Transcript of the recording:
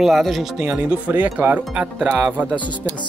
Lado a gente tem, além do freio, é claro, a trava da suspensão.